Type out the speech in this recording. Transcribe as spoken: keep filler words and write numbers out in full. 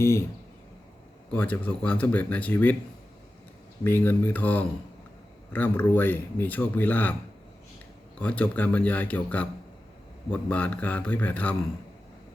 ก็จะประสบความสำเร็จในชีวิต มีเงินมีทอง ร่ำรวย มีโชคมีลาภ ขอจบการบรรยายเกี่ยวกับบทบาทการเผยแผ่ธรรม